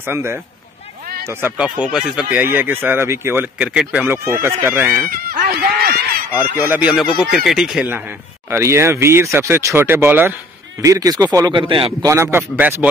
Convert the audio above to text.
पसंद है। तो सबका फोकस इस वक्त यही है कि सर अभी केवल क्रिकेट पे हम लोग फोकस कर रहे हैं और केवल अभी हम लोगों को क्रिकेट ही खेलना है। और ये है वीर, सबसे छोटे बॉलर। वीर, किसको फॉलो करते हैं आप? कौन आपका बेस्ट बॉलर?